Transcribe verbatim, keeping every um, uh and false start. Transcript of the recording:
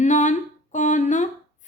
Non con.